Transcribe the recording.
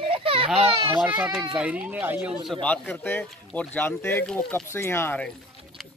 यहाँ हमारे साथ एक ज़ायरीन है, आइए उनसे बात करते हैं और जानते हैं कि वो कब से यहाँ आ रहे हैं।